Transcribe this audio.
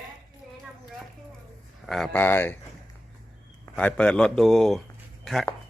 แนะนำรถข้างใน ไป ไปเปิดรถดูค่ะ